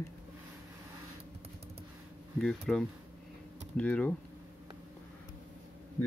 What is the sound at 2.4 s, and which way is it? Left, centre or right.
Speech, centre.